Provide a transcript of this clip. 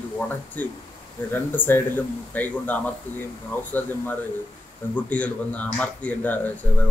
ഉടച്ച് രണ്ട് സൈഡിലും കൈകൊണ്ട് അമർത്തുകയും ഹൗസ് സർജന്മാർ പെൺകുട്ടികൾ വന്ന് അമർത്തി എൻ്റെ.